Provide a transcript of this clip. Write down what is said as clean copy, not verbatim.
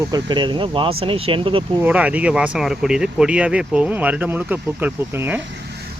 பூக்கள் கிடையாதுங்க. வாசனை செண்பக பூவோட அதிக வாசம் வரக்கூடியது. கொடியாகவே போகும். வருடம் முழுக்க பூக்கள் பூக்குங்க.